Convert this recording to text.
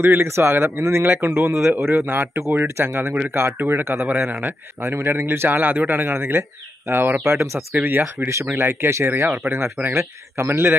പുതിയ സ്വാഗതം. ഇന്ന് നിങ്ങളെ കൊണ്ടുപോകുന്നത് ഒരു നാട്ടുകോഴിയുടെ ചങ്ങാതം കൂടി ഒരു കാട്ടുകോഴിയുടെ കഥ പറയാനാണ്. അതിന് മുന്നേ നിങ്ങൾ ചാനൽ ആദ്യമായിട്ടാണ് കാണുന്നതെങ്കിൽ ഉറപ്പായിട്ടും സബ്സ്ക്രൈബ് ചെയ്യുക, വീഡിയോ ഇഷ്ടപ്പെടുമെങ്കിൽ ലൈക്ക് ചെയ്യുക, ഷെയർ ചെയ്യുക, ഉറപ്പായിട്ടും നിങ്ങളുടെ അഭിപ്രായങ്ങൾ കമൻറ്റിൽ.